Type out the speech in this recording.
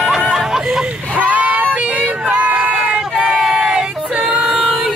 Happy birthday to